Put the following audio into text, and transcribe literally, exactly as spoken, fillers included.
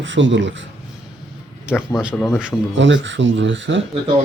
সুন্দর লাগছে। যাক, মাশাআল্লাহ, অনেক সুন্দর। অনেক সুন্দর হয়েছে এটা।